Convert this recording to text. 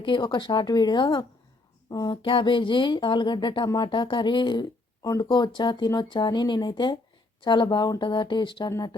ఒక short video, cabbage ఆలుగడ్డ టమాటా curry వండుకోవచ్చా తినొచ్చా అని నేనైతే చాలా బాగుంటుందా టేస్ట్ అన్నట్టు.